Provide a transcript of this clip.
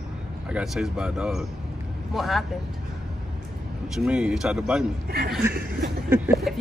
I got chased by a dog. What happened? What you mean? He tried to bite me. If